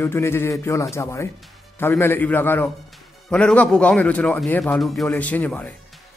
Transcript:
တွင်တွင်ကျယ်ကျယ်ပြောလာကြပါတယ်။ဒါပေမဲ့လည်းအီဗရာကတော့ရိုနယ်ဒိုကပိုကောင်းတယ်လို့ကျွန်တော်အမြဲဘာလို့ပြောလဲရှင်းနေပါတယ်။